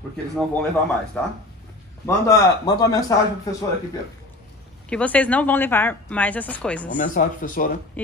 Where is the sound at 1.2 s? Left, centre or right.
Centre.